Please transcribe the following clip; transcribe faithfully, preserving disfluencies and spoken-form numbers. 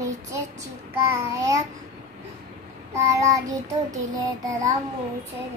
नीचे चिकाया लाला जी तो दिले दरा मुझे।